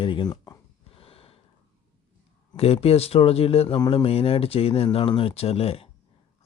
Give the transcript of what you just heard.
വിചാരിക്കുന്നു. KP അസ്ട്രോളജിയിൽ നമ്മൾ മെയിനായിട്ട് ചെയ്യുന്നത് എന്താണെന്ന് വെച്ചാൽ,